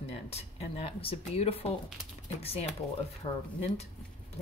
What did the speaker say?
Mint, and that was a beautiful example of her mint.